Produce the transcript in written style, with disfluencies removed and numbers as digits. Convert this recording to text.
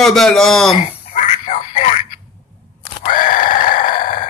But